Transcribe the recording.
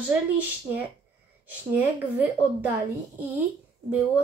Śnieg w oddali i było.